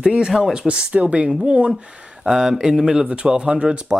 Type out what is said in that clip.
These helmets were still being worn in the middle of the 1200s by